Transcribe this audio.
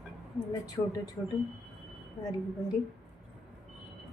याला छोटं छोटं बारीक बारीक.